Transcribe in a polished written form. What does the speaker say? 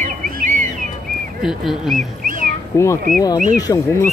Kuv mas kuv muaj ib xyoos kuv mus.